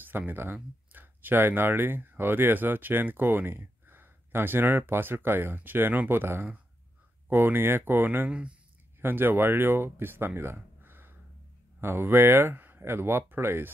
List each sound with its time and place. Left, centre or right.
0.0 s speech: right
8.3 s speech: right
9.0 s speech: right
12.5 s a sound: right
12.8 s speech: right